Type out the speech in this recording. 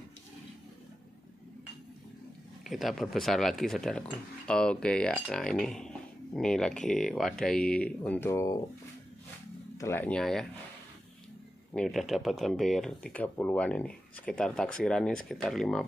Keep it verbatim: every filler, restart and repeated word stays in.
Kita perbesar lagi saudaraku. Oke ya, nah ini ini lagi wadai untuk teleknya ya. Ini udah dapat hampir tiga puluhan ini. Sekitar taksiran ini sekitar lima.